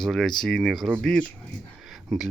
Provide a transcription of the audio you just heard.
Ізоляційних робіт.